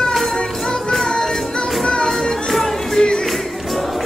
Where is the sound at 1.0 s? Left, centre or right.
Left.